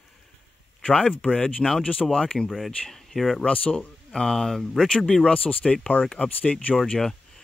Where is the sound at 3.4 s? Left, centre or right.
Left.